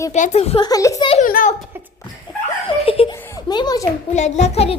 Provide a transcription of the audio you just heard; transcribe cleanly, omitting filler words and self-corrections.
Опять Аліса, і вона опять. Ми можемо гуляти на коридорі.